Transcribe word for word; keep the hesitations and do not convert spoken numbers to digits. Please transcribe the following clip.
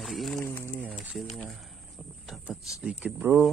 Hari ini ini hasilnya dapat sedikit bro.